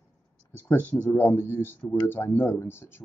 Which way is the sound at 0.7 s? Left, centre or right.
Left.